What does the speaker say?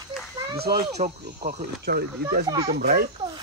This all it has become ripe.